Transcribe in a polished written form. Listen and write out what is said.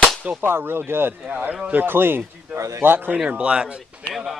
So far, real good. They're clean. A lot cleaner in black.